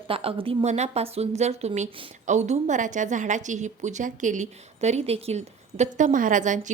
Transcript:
अगदी मनापासून जर तुम्ही औदुंबराच्या झाडाची ही पूजा केली तरी देखील दत्त महाराजांची.